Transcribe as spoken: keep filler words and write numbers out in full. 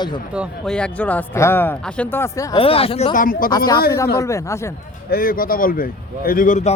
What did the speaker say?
তো ওই এক জোড়া আজকে। হ্যাঁ। আসেন তো আজকে, আজকে আসেন তো। দাম কথা আজকে আপনি দাম বলবেন, আসেন। এই কথা বলবে, এই দুই গরুর দাম।